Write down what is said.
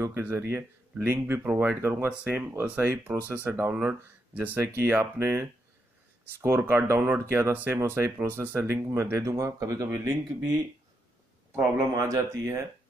के ज़रिए लिंक भी प्रोवाइड करूंगा। सेम वैसा ही प्रोसेस है डाउनलोड, जैसे कि आपने score card download किया था, सेम वैसा ही प्रोसेस है, लिंक मैं दे दूंगा। कभी कभी लिंक भी प्रॉब्लम आ जाती है।